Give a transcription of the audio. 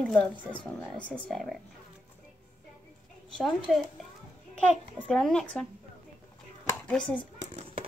He loves this one though, it's his favorite. Show him to it. Okay, let's get on the next one. This is